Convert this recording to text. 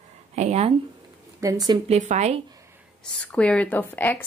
Ayan. Then simplify. Square root of x.